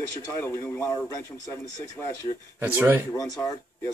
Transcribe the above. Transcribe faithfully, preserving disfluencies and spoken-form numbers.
Your title. We know we want our revenge from seven to six last year. He That's right. He runs hard. He has